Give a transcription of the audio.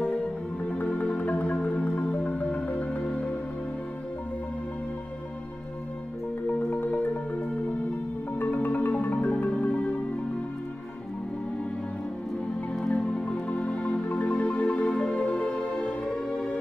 (no speech)